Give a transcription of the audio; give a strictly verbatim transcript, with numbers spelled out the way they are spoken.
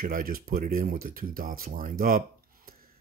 Should I just put it in with the two dots lined up?